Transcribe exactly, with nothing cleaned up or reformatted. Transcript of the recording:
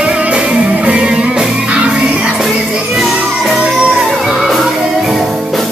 R E S P C.